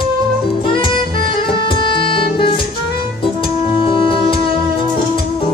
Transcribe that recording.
(no speech)